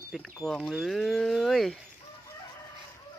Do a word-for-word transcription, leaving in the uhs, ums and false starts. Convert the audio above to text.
เป็นกองเลย